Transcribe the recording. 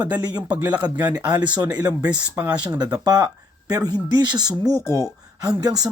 Madali yung paglalakad nga ni Allison na ilang beses pa nga siyang nadapa pero hindi siya sumuko hanggang sa